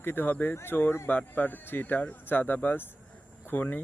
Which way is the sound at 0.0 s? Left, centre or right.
Left.